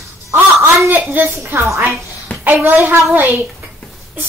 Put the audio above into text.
On this account, I really have like